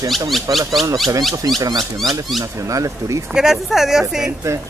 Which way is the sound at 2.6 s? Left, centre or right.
Right.